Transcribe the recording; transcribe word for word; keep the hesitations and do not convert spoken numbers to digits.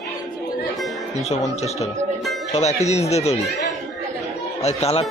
তিনশো পঞ্চাশ টাকা। সব একই জিনিস দিয়ে তৈরি। আর কালার।